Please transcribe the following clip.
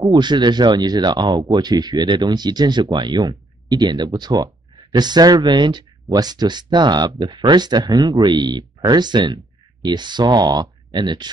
故事的时候，你知道哦，过去学的东西真是管用，一点都不错。The servant was to stop the first hungry person he saw and.